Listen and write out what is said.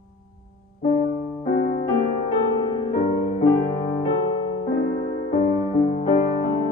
(no speech)